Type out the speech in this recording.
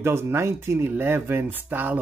Those 1911 style